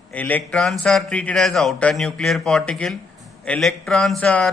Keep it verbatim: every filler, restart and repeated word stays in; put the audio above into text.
Electrons are treated as outer nuclear particle. Electrons are